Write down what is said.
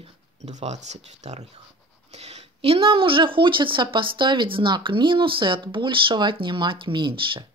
22. И нам уже хочется поставить знак минус и от большего отнимать меньше.